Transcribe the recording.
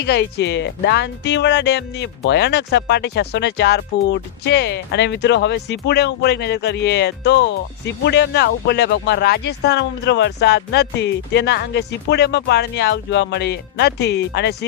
ગઈ છે. દાંતીવાડા ડેમની ભયાનક સપાટી 604 ફૂટ છે. અને મિત્રો, હવે સીપુ ડેમ ઉપર એક નજર કરીએ તો સીપુ ડેમના ઉપરલા ભાગમાં રાજસ્થાનમાં મિત્રો વરસાદ નથી, તેના અંગે સીપુ ડેમમાં પાણીની આવક જોવા મળી નથી. અને